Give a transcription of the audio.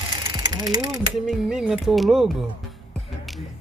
Ayun, si Mingming natulog.